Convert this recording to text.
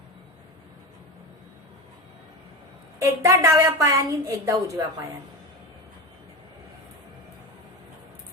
एकदा डाव्या पायाने, एकदा उजव्या पायाने.